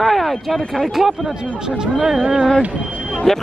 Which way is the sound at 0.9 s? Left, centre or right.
Centre.